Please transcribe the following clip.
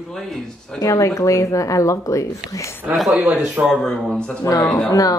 Glazed. Yeah, like glazed. I love glazed. Glazed. And I thought you liked the strawberry ones. That's why I got you that one.